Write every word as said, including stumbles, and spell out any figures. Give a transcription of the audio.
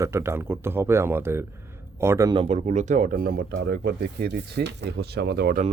অর্ডারটা ডান করতে হবে আমাদের অর্ডার নাম্বারগুলোতে। অর্ডার নাম্বারটা আরও একবার দেখিয়ে দিচ্ছি। এই হচ্ছে আমাদের অর্ডার।